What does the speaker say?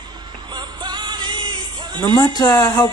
No matter how